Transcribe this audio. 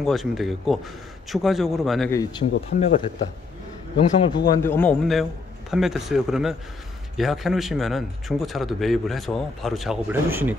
참고하시면 되겠고, 추가적으로 만약에 이 친구가 판매가 됐다, 영상을 보고 왔는데 어머 없네요, 판매됐어요, 그러면 예약해 놓으시면은 중고차라도 매입을 해서 바로 작업을 해주시니까.